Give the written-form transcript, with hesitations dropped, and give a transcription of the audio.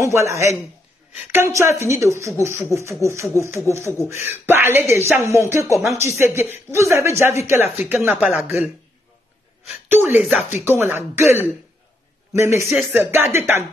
On voit la haine. Quand tu as fini de fougou, fougou, fougou, fougou, fougou, fougou, parler des gens, montrer comment tu sais bien. Vous avez déjà vu quel Africain n'a pas la gueule. Tous les Africains ont la gueule. Mais monsieur, garde ta